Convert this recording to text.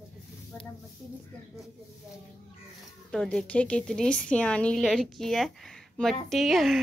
वरना मट्टी भी इसके अंदर ही चली जाएगी। तो देखिए कितनी सियानी लड़की है, मट्टी।